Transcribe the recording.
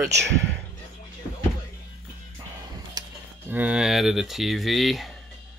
I added a TV.